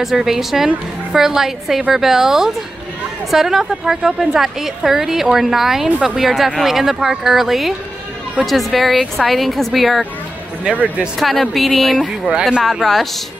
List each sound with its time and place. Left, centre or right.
0.0 s a woman's voice: centre
10.6 s speech: right
11.1 s speech: centre